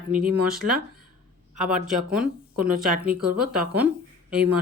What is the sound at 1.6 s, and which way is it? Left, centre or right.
Speech, right.